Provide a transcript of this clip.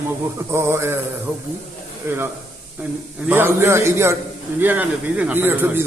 မဟုတ်ဘူး။ အော်အဲဟုတ်ပြီ။ အဲ့တော့ အိန္ဒိယ အိန္ဒိယ အိန္ဒိယကနေ45 အိန္ဒိယထွက်ပြီး။